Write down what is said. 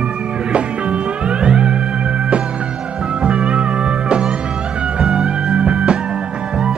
(no speech)